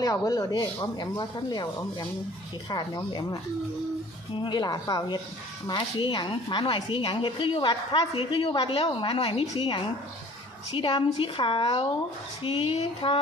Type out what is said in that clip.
แล้วเบิดแล้วเด้ อ๋อมแอมบ่ทันแล้ว อ๋อมแอมขี้คร้าน อ๋อมแอมน่ะ อีหล่าฟ้าวเฮ็ด หมาสีหยัง หมาน้อยสีหยัง เฮ็ดคืออยู่วัด ทาสีคืออยู่วัดแล้ว หมาน้อยมีสีหยัง สีดำ สีขาว สีเทา